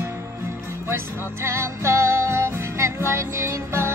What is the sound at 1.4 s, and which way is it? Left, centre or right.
Music, right.